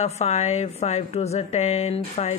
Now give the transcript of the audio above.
5, 5 2 is 10, 5.